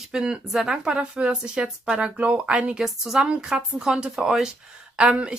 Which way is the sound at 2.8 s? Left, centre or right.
Centre.